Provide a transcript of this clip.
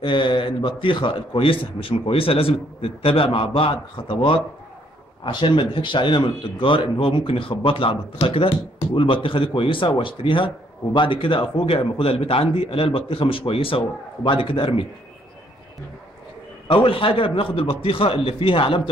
البطيخه الكويسة مش من كويسة لازم تتبع مع بعض خطوات عشان ما يضحكش علينا من التجار ان هو ممكن يخبط لي على البطيخه كده ويقول البطيخه دي كويسة واشتريها، وبعد كده افوجئ اما اخدها البيت عندي الاقي البطيخه مش كويسة وبعد كده ارميها. أول حاجة بناخد البطيخه اللي فيها علامة.